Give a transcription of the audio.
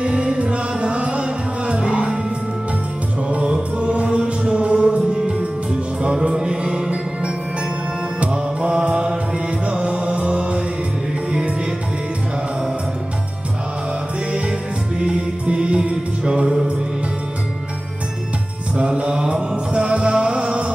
রাধার কালী সকল শহীদ স্মরণে আমার হৃদয় রেখে যেতে চাই তাদের স্মৃতির স্মরণে। সালাম সালাম।